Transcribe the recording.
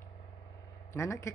Nana.